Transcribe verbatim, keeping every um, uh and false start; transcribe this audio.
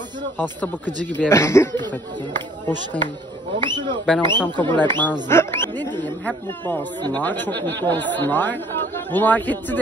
Hasta bakıcı gibi evlenme teklif etti. Hoş değil. Ben olsam kabul etmezdim. Ne diyeyim, hep mutlu olsunlar, çok mutlu olsunlar. Bunu hak etti de.